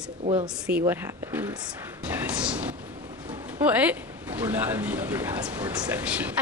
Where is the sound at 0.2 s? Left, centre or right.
Right.